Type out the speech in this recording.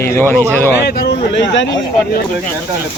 જોવાની છે જો.